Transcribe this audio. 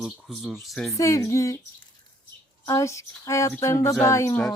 Huzur, sevgi. Sevgi, aşk hayatlarında daim.